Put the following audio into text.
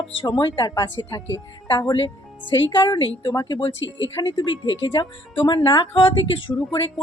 সময় তার পাশে থাকে। তাহলে সেই কারণেই তোমাকে বলছি, এখানে তুমি থেকে যাও, তোমার না খাওয়া থেকে শুরু করে।